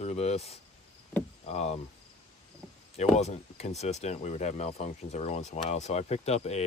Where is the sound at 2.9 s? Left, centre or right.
Left.